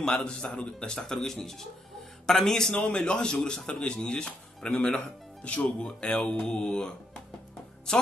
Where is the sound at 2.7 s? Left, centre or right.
Left.